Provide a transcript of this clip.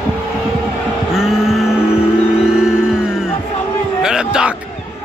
Helm dak.